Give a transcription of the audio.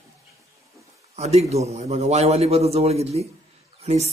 अधिक 2 वाय. बघा, वाय वाली पद जवळ घेतली आणि.